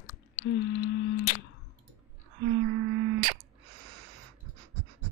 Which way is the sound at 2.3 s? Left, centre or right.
Right.